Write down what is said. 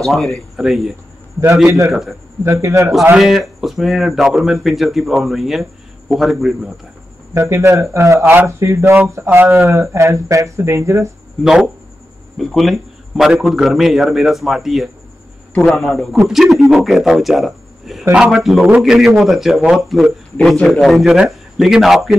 में रही है। The killer उसमें डॉबरमैन पिंचर की प्रॉब्लम नहीं है, वो हर एक ब्रीड में होता है। The killer, are street dogs are as pets dangerous? No, बिल्कुल नहीं। हमारे खुद घर में है यार, मेरा स्मार्टी है, पुराना डॉग, कुछ नहीं वो कहता बेचारा। हाँ, बट लोगों के लिए बहुत अच्छा है, बहुत डेंजर है, लेकिन आपके।